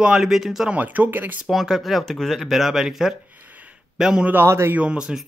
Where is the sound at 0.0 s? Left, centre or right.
Centre.